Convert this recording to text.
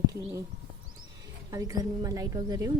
એટલી નહીં. આવી ગરમીમાં લાઇટ વગર રહેવું.